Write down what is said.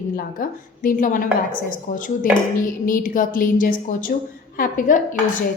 లాగా దీంట్లో మనం వ్యాక్స్ వేసుకోవచ్చు. దీన్ని నీట్గా క్లీన్ చేసుకోవచ్చు, హ్యాపీగా యూజ్ చేయొచ్చు.